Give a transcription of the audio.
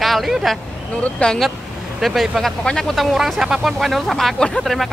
Kali udah nurut banget, udah baik banget. Pokoknya aku ketemu orang siapapun pokoknya nurut sama aku. Terima kasih.